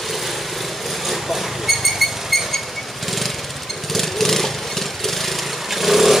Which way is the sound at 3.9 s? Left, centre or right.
Centre.